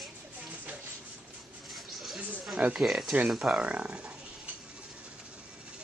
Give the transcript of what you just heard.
Okay, I turn the power on.